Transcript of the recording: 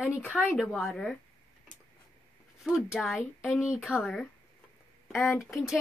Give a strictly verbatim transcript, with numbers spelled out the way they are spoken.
Any kind of water, food dye, any color, and contain.